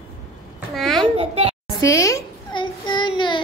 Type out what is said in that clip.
Ma'am. Say.